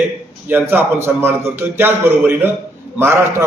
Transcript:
यांचा आपण सन्मान करतोय. त्याचबरोबरीनं महाराष्ट्रा.